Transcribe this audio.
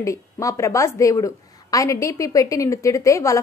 మా ప్రభాస్ దేవుడు. ఆయన డీపీ పెట్టి నిన్ను తిడితే వాళ్ళ